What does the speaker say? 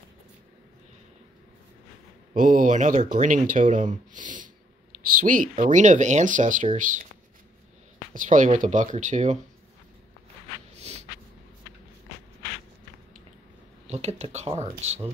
Oh, another Grinning Totem. Sweet, Arena of Ancestors. That's probably worth a buck or two. Look at the cards.